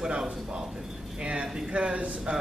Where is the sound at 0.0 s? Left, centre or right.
Right.